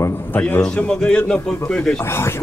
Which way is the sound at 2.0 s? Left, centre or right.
Left.